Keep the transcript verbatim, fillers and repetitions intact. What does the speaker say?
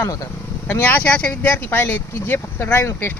होतं. तर मी असे असे विद्यार्थी पाहिलेत की जे फक्त ड्रायव्हिंग टेस्ट.